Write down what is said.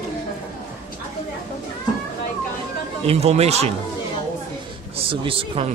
Information. Swiss.